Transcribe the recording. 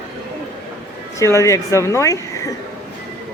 Человек за мной.